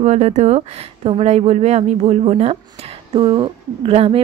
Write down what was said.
বলো তো? তোমরাই বলবে, আমি বলবো না। তো গ্রামে।